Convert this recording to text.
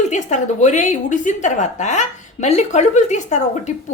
తీస్తారు కదా, ఒరే ఉడిసిన తర్వాత మళ్ళీ కలుపులు తీస్తారు ఒక టిప్పు.